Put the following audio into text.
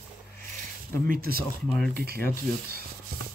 Damit es auch mal geklärt wird.